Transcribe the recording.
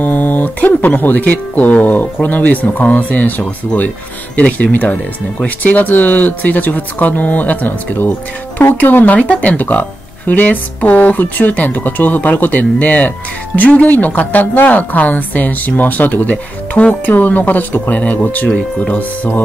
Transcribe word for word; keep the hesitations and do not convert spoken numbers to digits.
ー、店舗の方で結構コロナウイルスの感染者がすごい出てきてるみたいでですね。これしちがつついたちふつかのやつなんですけど、東京の成田店とか、フレスポ府中店とか調布パルコ店で、従業員の方が感染しましたということで、東京の方ちょっとこれね、ご注意くださ